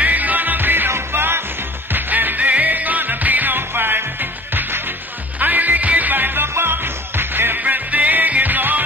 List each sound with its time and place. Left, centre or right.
0.0 s music: right
1.9 s music: right
7.5 s music: right